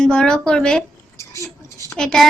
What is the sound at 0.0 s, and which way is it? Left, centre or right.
Speech, centre.